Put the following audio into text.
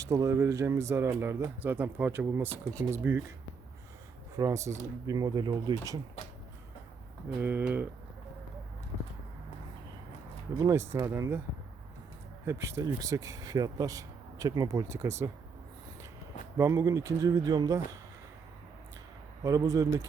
Dolayı vereceğimiz zararlarda zaten parça bulma sıkıntımız büyük. Fransız bir model olduğu için. Buna istinaden de hep işte yüksek fiyatlar çekme politikası. Ben bugün ikinci videomda araba üzerindeki